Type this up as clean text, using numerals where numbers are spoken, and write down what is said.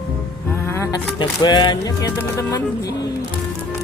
Ah, sudah banyak ya teman-teman.